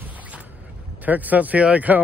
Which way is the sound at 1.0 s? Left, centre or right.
Centre.